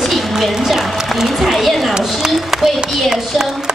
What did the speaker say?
请园长李彩燕老师为毕业生。